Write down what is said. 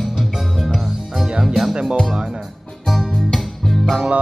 Tăng giảm, giảm tempo lại nè, tăng lên.